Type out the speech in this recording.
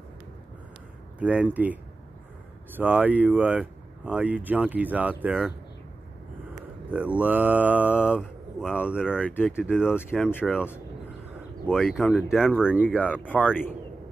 Plenty. So all you junkies out there that love, well, that are addicted to those chemtrails, boy, you come to Denver and you got a party.